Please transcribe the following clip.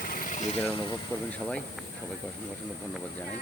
বিকেলের অনুভব করবেন সবাই। সবাইকে অসংখ্য অসংখ্য ধন্যবাদ জানাই।